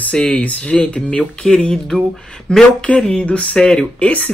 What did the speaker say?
Vocês, gente, meu querido, sério, esse